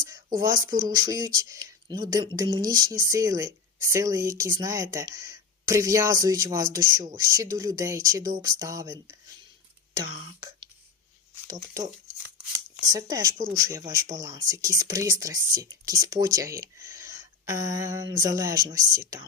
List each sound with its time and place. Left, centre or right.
0.0 s a woman's voice: centre
9.9 s throat clearing: centre
11.4 s speech: centre
12.9 s a woman's voice: centre
13.3 s speech: right
13.6 s a woman's voice: centre